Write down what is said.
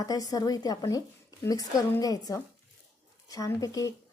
आता हे सर्व इथे आपण हे मिक्स करून घ्यायचं छानपैकी.